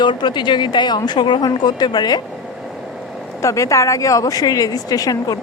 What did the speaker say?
দৌড় প্রতিযোগিতায় অংশগ্রহণ করতে পারে, তবে তার আগে অবশ্যই রেজিস্ট্রেশন করতে।